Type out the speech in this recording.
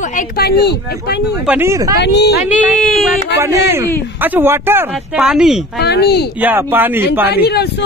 एक पानी, एक पानी। पनीर। पानी। पनीर। अच्छा, वाटर, पानी। पानी। या पानी, पानी।